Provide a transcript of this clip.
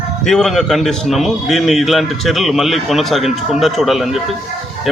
తీవ్రంగా ఖండిస్తున్నాము. దీన్ని ఇలాంటి చర్యలు మళ్ళీ కొనసాగించకుండా చూడాలని చెప్పి.